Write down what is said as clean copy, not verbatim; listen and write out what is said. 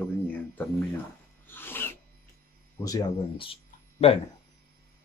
Che niente, almeno così la penso. Bene.